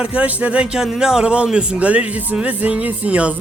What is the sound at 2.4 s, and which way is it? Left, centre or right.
Music, right.